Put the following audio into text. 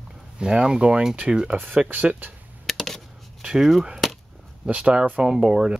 Now I'm going to affix it to the styrofoam board.